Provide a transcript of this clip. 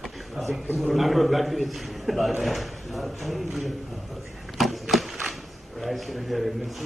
నాకు కూడా black tea తెచ్చింది. రాజేశ్వర రెడ్డి గారు ఎమ్మెల్సీ.